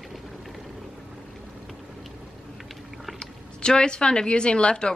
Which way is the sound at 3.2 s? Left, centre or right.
Left.